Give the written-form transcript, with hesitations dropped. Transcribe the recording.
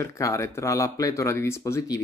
Cercare tra la pletora di dispositivi.